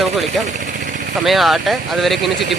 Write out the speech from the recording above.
നമുക്ക് വിളിക്കാം. സമയമാകട്ടെ, അതുവരെ ഇങ്ങനെ ചുറ്റി.